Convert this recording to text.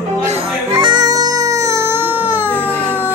(no speech)